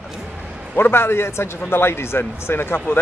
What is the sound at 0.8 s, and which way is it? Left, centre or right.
A man's voice, left.